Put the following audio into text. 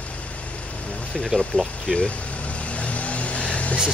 I think I got a block here. This is